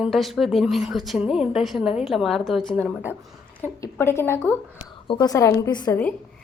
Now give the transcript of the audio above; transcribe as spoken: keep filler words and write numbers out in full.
Interest పోయి దీని మీదకి వచ్చింది. ఇంట్రెస్ట్ అన్నది ఇట్లా మారుతూ వచ్చింది అనమాట. కానీ ఇప్పటికీ నాకు ఒక్కోసారి అనిపిస్తుంది.